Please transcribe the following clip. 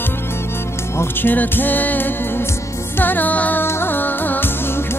Աղջերը թեկուզ նրանք ինքը։